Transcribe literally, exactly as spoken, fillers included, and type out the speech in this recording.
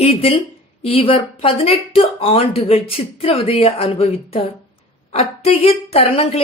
இதில் இவர் பதினெட்டு ஆண்டுகள் சித்திரவதையை அனுபவித்தார். அத்தகைய தருணங்களில்.